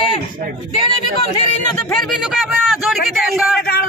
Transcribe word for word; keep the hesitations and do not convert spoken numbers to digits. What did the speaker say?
देने भी कौन थी तो फिर भी नुका मैं हाथ जोड़ के दूंगा।